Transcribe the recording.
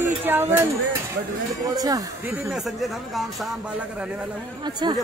चावल। अच्छा दीदी, मैं संजय धाम गांव शाम बाला का रहने वाला हूँ। अच्छा। मुझे।